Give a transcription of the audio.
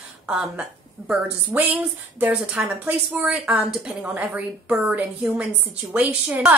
Birds' wings. There's a time and place for it, depending on every bird and human situation.